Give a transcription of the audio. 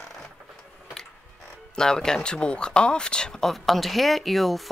Now we're going to walk aft. Under here you'll